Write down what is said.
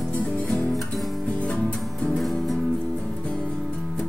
(no speech)